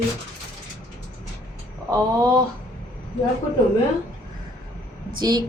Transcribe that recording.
ఓ. G.